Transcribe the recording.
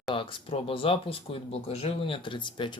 Так, спроба запуску від блока живлення 35.